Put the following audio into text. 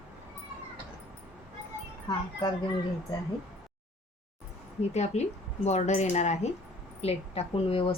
हा आकार देऊन घ्यायचा आहे. इथे आपली बॉर्डर येणार आहे. प्लेट टाकून व्यवस्थित.